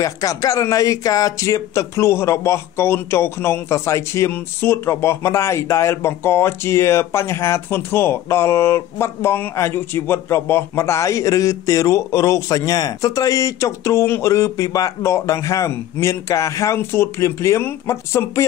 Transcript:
វះកាត់។ ករណីការជ្រាបទឹកភ្លោះរបស់កូនចូលក្នុងសរសៃឈាមសួតរបស់ម្ដាយ ដែលបង្កជាបញ្ហាធ្ងន់ធ្ងរដល់បាត់បង់អាយុជីវិតរបស់ម្ដាយឬទារក។ រោគសញ្ញាស្ត្រីចុកទ្រូងឬពិបាកដកដង្ហើម មានការហើមសួតភ្លាមៗ សម្ពាធ។